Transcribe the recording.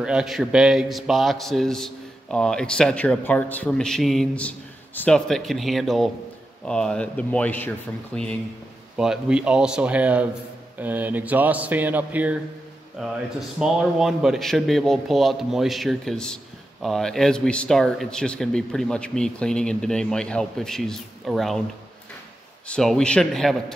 Extra bags, boxes, etc., parts for machines, stuff that can handle the moisture from cleaning. But we also have an exhaust fan up here. It's a smaller one, but it should be able to pull out the moisture because as we start, it's just going to be pretty much me cleaning, and Danae might help if she's around. So we shouldn't have a